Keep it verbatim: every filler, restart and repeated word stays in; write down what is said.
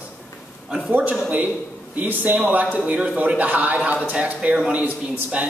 Unfortunately, these same elected leaders voted to hide how the taxpayer money is being spent.